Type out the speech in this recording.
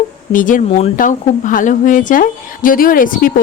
নিজের মনটাও খুব ভালো হয়ে যায়। যদিও রেসিপি।